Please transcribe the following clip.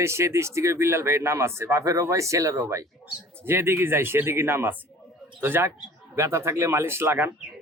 সে ডিস্ট্রিক্টের বিল্লাল ভাইয়ের নাম আছে, বাপেরও ভাই ছেলেরও ভাই, যেদিকে যাই সেদিকে নাম আছে। তো যাক, ব্যথা থাকলে মালিশ লাগান।